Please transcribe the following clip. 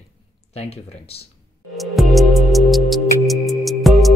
Thank you friends.